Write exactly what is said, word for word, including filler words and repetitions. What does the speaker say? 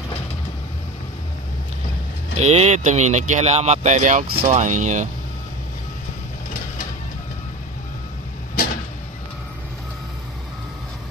Eita, menina, aqui é material que só ainda.